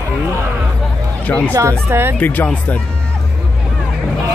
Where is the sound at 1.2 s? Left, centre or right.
Left.